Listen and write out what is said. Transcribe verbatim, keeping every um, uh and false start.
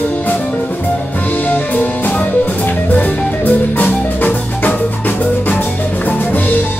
(no speech)